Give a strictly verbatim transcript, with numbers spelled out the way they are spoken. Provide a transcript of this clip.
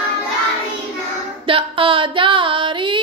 دقة داري.